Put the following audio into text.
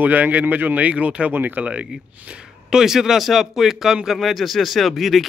हो जाएंगे, इनमें जो नई ग्रोथ है वो निकल आएगी। तो इसी तरह से आपको एक काम करना है, जैसे जैसे अभी देखिए।